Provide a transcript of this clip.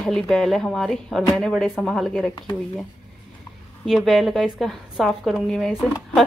पहली बैल है हमारी और मैंने बड़े संभाल के रखी हुई है। ये बैल का इसका साफ करूंगी मैं इसे।